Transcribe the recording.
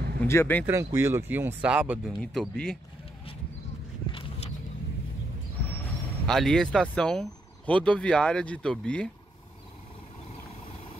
Um dia bem tranquilo aqui, um sábado em Itobi. Ali é a estação rodoviária de Itobi.